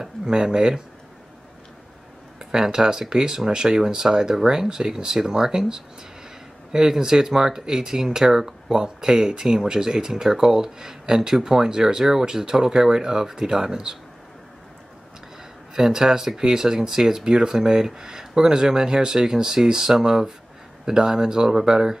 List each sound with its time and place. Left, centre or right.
0.0 s a sound: centre
0.6 s speech: centre
2.3 s speech: centre
15.7 s speech: centre